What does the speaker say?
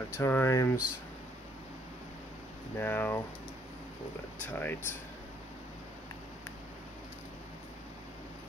Times. Now pull that tight.